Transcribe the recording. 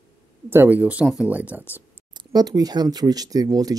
There we go, something like that. But we haven't reached the voltage.